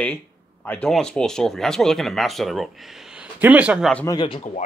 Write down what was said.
I don't want to spoil the story for you. That's why I looking at the master that I wrote. Give me a second, guys. I'm gonna get a drink of water.